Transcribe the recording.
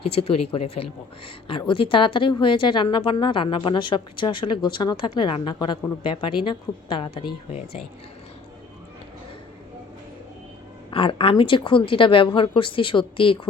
কিছু তৈরি করে ফেলবো। আর অতি তাড়াতাড়ি হয়ে যায় রান্নাবান্না। রান্নাবান্না সব কিছু আসলে গোছানো থাকলে রান্না করা কোনো ব্যাপারই না, খুব তাড়াতাড়ি হয়ে যায়। আর আমি যে খুন্তিটা ব্যবহার করছি, সত্যি এই।